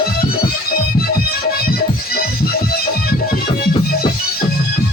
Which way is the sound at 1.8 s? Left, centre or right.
Left.